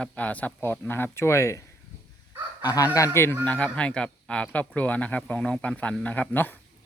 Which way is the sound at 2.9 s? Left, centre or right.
Left.